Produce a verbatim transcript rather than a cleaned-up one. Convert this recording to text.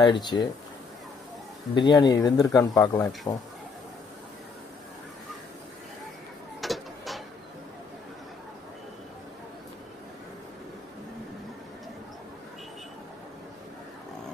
ஆயிடுச்சு. பிரியாணி வெந்திருக்கான்னு பார்க்கலாம் இப்போ.